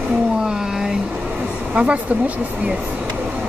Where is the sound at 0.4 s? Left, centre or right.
Centre.